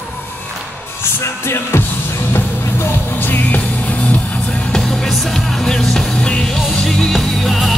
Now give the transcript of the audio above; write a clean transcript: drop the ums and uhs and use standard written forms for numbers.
Snad jen touží, blázen po tobě sáhne, zemi ožívá.